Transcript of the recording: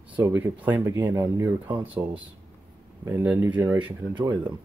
so we could play them again on newer consoles and the new generation can enjoy them.